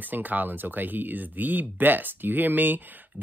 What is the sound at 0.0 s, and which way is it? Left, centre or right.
Speech, right.